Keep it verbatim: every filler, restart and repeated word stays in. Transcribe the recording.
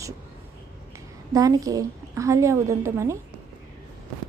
దానికి అహల్య ఉదంతమని.